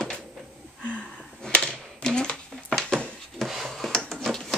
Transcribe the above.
Nope.